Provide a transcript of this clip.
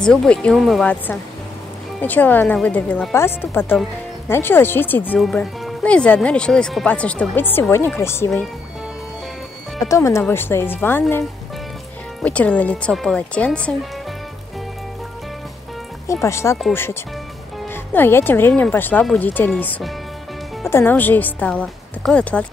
Зубы и умываться. Сначала она выдавила пасту, потом начала чистить зубы. Ну и заодно решила искупаться, чтобы быть сегодня красивой. Потом она вышла из ванны, вытерла лицо полотенцем и пошла кушать. Ну а я тем временем пошла будить Алису. Вот она уже и встала. Такой вот сладкий.